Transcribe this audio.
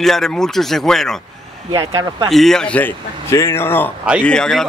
Muchos se fueron. Y a Carlos Paz. Y, sí, no. Ahí